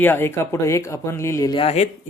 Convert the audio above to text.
एकापुढे एक आपण लिहिलेल्या आहेत.